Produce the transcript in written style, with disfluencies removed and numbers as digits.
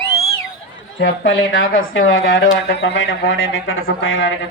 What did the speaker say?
చెప్పలి నాగశివ గారు అండ్ కమైన మోనే వెంకట సుబ్బయ్య గారి.